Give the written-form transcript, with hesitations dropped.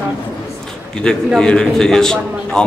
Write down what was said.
Գիտեք, երևի թե ես։